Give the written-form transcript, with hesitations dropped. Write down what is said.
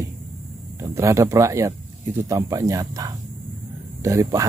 Dan terhadap rakyat itu tampak nyata. Dari Pak.